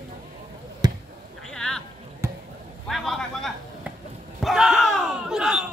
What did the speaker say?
Chạy à. Qua.